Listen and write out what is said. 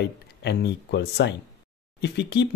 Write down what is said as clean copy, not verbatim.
An equal sign. If we keep